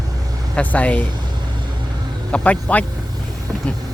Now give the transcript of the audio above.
ถ้าใส่ กระป๊อยป๊อย